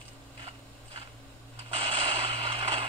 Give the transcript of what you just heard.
(no speech)